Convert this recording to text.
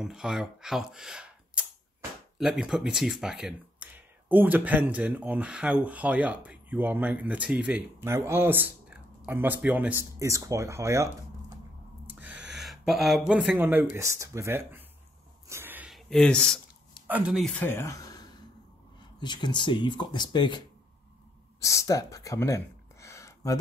How, let me put my teeth back in. All depending on how high up you are mounting the TV. Now ours, I must be honest, is quite high up. But one thing I noticed with it is underneath here, as you can see, you've got this big step coming in. Now